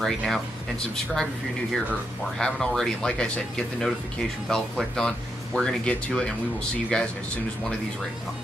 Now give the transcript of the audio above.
Right now, and subscribe if you're new here or haven't already. And like I said, get the notification bell clicked on. We're going to get to it, and we will see you guys as soon as one of these raid pops.